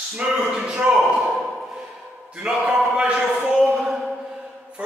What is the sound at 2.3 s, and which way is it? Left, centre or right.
Speech, centre.